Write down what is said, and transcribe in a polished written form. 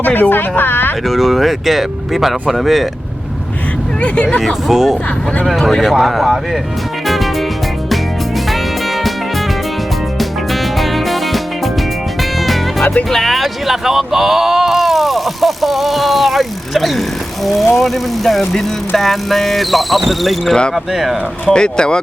ไม่รู้นะฮะ ไปดูดูเฮ้ยเก้พี่ปัดน้ำฝนนะพี่ กีฟุ โทยาม่า ขวาพี่ มาถึงแล้วชิราคาวาโก โอ้ยใจโอ้นี่มันอย่างดินแดนใน Lord of the Ring เลยนะครับเนี่ย เฮ้ยแต่ว่า